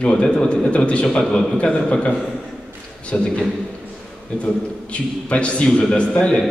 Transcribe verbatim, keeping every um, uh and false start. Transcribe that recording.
Вот, это вот, это вот еще подводный кадр пока. Все-таки. Это вот чуть, почти уже достали.